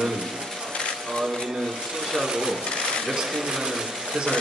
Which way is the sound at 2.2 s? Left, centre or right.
Centre.